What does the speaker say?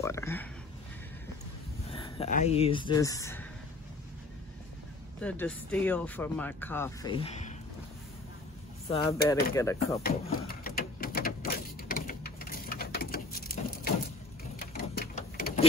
Water. I use this, the distill for my coffee. So I better get a couple.